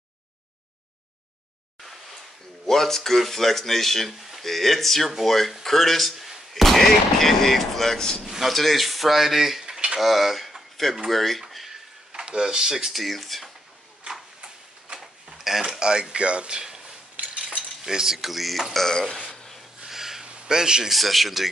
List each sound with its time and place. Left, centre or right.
2.6 s speech: centre
8.2 s speech: centre
9.7 s a sound: right
9.9 s speech: centre
11.5 s a sound: centre
12.1 s speech: centre
14.4 s tick-tock: centre
15.8 s speech: right
17.2 s cutlery: right
17.8 s speech: centre
19.3 s rub: centre
19.8 s a sound: centre
20.9 s speech: centre